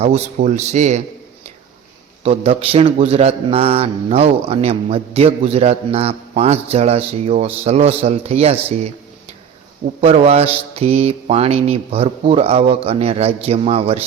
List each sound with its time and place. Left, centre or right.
0.0 s a man's voice: right
2.2 s a man's voice: right
10.0 s a man's voice: right